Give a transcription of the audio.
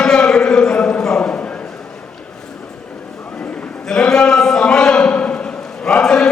వేడుకలు జరుపుకుంటాం. తెలంగాణ సమాజం రాచరిక.